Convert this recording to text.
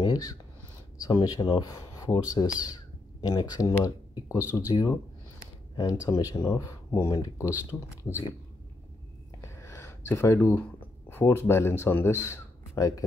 Is summation of forces in x and y equals to 0 and summation of moment equals to 0. So if I do force balance on this, I can